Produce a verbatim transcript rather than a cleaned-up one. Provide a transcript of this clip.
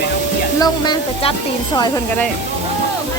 ลงมาไปจับตีนซอยเพิ่นก็ได้.